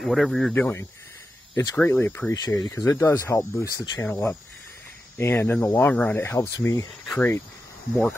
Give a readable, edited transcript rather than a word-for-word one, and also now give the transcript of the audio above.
Whatever you're doing, it's greatly appreciated because it does help boost the channel up. And in the long run, it helps me create more.